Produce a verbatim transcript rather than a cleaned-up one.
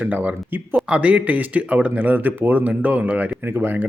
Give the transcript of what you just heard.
ഉണ്ടാവാറുണ്ട്. ഇപ്പോൾ അതേ ടേസ്റ്റ് അവിടെ നിലനിർത്തി പോരുന്നുണ്ടോ എന്നുള്ള കാര്യം എനിക്ക് ഭയങ്കര.